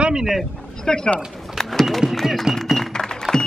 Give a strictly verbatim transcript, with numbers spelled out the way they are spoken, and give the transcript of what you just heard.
峰久樹さん。